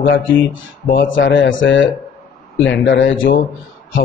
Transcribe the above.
होगा कि बहुत सारे ऐसे लेंडर है जो।